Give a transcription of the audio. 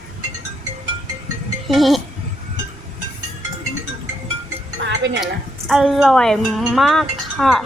ปลาไปไหนละ อร่อยมากค่ะ